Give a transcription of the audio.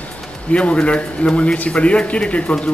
Digamos que la municipalidad quiere que el contribuyente